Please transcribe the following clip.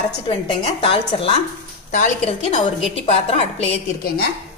அரைச்சிட்டு வந்துட்டேங்க. தாளிச்சிடலாம். தாளிக்கிறதுக்கு நான் ஒரு கெட்டி பாத்திரம் அடுப்பில் ஏற்றிருக்கேங்க.